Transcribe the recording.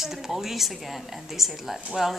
To the police again, and they said, like, well,